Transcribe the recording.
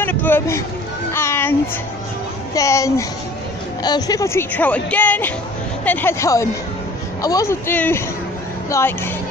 The broom and then trick or treat trail again, then head home. I was to do like